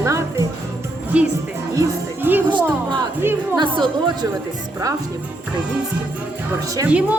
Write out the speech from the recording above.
Їсти, Їсти, Їмо, куштувати, їмо. Насолоджуватись справжнім українським борщем. Їмо.